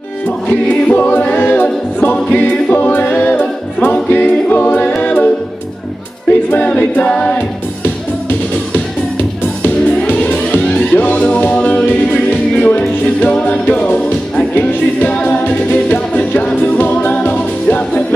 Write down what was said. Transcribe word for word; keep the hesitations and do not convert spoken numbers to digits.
Smoking forever, smoking forever, smoking forever. It's merely time. You don't wanna leave me when she's gonna go. I guess she's gotta get up and try to hold on. Just.